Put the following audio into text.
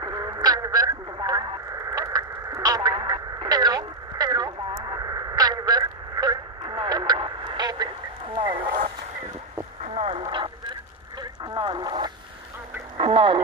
3, 2, 2, 0, 0, 5, 3, 0, 0, 0, 0.